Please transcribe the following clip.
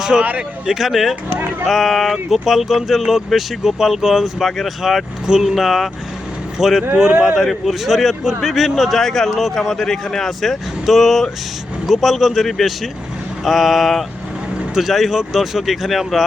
দর্শক, এখানে গোপালগঞ্জের লোক বেশি। গোপালগঞ্জ, বাগেরহাট, খুলনা, ফরিদপুর, মাদারীপুর, শরীয়তপুর বিভিন্ন জায়গার লোক আমাদের এখানে আছে। তো গোপালগঞ্জেরই বেশি। তো যাই হোক দর্শক, এখানে আমরা